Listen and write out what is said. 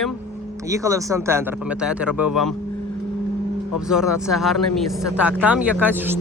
Їхали в Сантандер, пам'ятаєте, робив вам обзор на це гарне місце. Так, там якась.